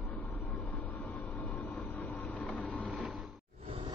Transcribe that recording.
(no speech)